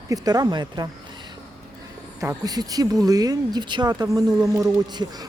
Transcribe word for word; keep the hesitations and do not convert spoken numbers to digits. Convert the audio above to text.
Півтора метра. Так, ось ці були дівчата в минулому році.